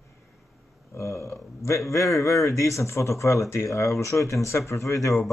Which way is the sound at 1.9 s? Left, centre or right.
Left.